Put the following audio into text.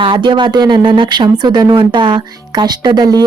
ಸಾಧ್ಯವಾದ್ರೆ ನನ್ನನ್ನ ಕ್ಷಮಿಸು ಧನು ಅಂತ ಕಷ್ಟದಲ್ಲಿ.